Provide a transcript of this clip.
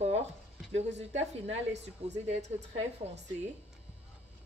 Le résultat final est supposé d'être très foncé.